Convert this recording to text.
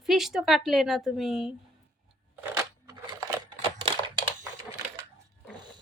Fish তো কাটলে না তুমি।